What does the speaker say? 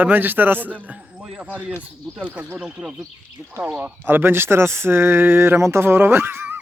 Będziesz teraz, Powodem mojej awarii jest butelka z wodą, która wypchała. Ale będziesz teraz remontował rower?